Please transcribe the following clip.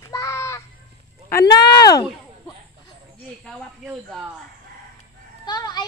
Ano? Sige, kawat yun ah. Toro.